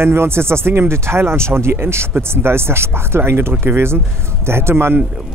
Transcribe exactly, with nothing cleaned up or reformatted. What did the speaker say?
Wenn wir uns jetzt das Ding im Detail anschauen, die Endspitzen, da ist der Spachtel eingedrückt gewesen. Da hätte man